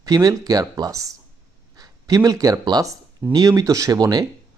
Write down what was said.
Female care plus. Female care plus নিয়মিত সেবনে।